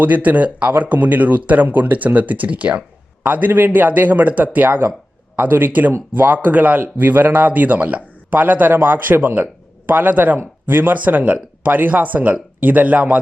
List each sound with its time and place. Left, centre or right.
0.0 s speech: right
3.2 s speech: right
8.4 s a man's voice: right
10.9 s speech: right